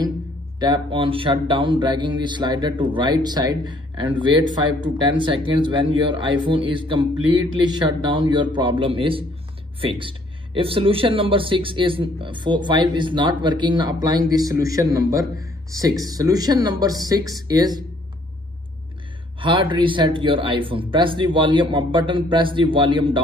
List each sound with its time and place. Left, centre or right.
0.6 s speech: centre
19.4 s speech: right